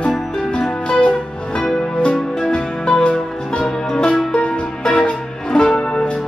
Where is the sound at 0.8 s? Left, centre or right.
Left.